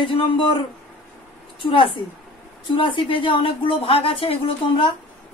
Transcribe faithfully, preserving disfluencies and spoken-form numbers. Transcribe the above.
Page নম্বর চুরাশি, চুরাশি পেজে অনেকগুলো ভাগ আছে, এগুলো তোমরা।